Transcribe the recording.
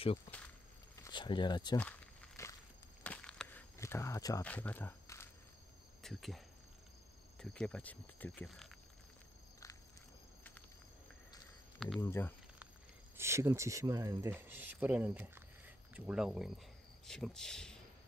쭉 잘 자랐죠? 다 저 앞에가 다 들깨밭입니다. 들깨밭. 여기 이제 시금치 심어놨는데, 씹어놨는데 이제 올라오고 있네. 시금치.